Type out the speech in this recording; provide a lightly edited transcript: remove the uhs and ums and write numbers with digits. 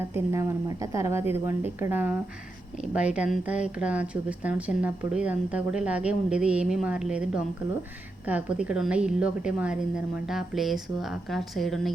తిన్నామన్నమాట. తర్వాత ఇదిగోండి ఇక్కడ బయటంతా ఇక్కడ చూపిస్తాను. చిన్నప్పుడు ఇదంతా కూడా ఇలాగే ఉండేది, ఏమీ మారలేదు డొంకలు. కాకపోతే ఇక్కడ ఉన్న ఇల్లు ఒకటే మారింది అనమాట. ఆ ప్లేసు అక్కడ సైడ్ ఉన్న.